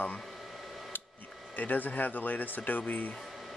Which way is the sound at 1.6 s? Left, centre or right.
Left.